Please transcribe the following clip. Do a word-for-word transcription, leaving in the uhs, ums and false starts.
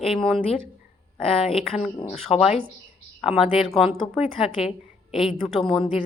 এই মন্দির এখান সবাই আমাদের গন্তব্যই থাকে এই দুটো মন্দির।